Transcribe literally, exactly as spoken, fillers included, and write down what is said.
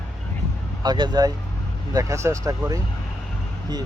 আগে যাই, দেখার চেষ্টা করি কি।